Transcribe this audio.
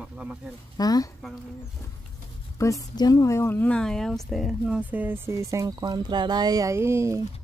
La Marcela. ¿Ah? Pues yo no veo nada ya ustedes, no sé si se encontrará ella ahí.